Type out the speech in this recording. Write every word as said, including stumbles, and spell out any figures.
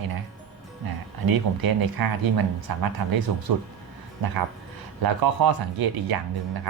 นะ นะอันนี้ผม test ในค่าที่มันสามารถทำได้สูงสุดนะครับ แล้วก็ข้อสังเกตอีกอย่างหนึ่งนะครับ